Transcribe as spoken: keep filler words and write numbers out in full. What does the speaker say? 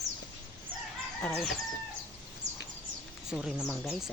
Aray. Sorry naman guys.